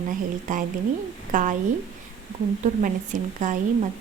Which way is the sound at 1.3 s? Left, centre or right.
Right.